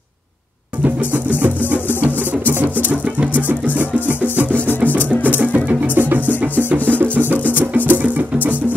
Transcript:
(no speech)